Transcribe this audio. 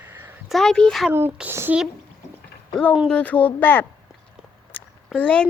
จะให้พี่ทำคลิป ลง YouTube แบบ เล่น